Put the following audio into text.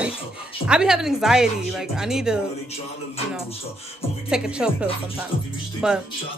I be having anxiety. Like, I need to, you know, take a chill pill sometimes. But.